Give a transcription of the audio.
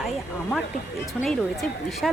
তাই আমার ঠিক পেছনেই রয়েছে বিশাল।